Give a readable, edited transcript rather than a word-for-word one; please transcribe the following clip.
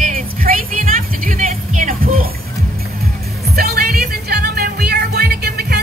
Is crazy enough to do this in a pool. So ladies and gentlemen, we are going to give Mackenzie